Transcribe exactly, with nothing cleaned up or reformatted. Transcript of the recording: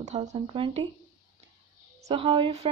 twenty twenty. So how are you friends?